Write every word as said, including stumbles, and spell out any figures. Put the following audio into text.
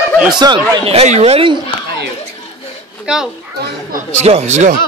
What's up? Hey, you ready? Go. Let's go. Let's go.